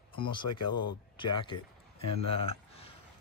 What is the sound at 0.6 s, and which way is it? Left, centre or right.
Speech, left.